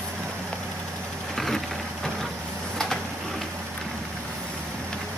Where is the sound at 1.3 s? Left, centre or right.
Centre.